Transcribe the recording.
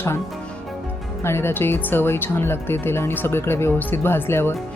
छान आणि त्याची चवही छान लागते तेलाने सगळीकडे व्यवस्थित भाजल्यावर.